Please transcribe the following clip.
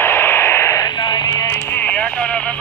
N9EAT, Echo November.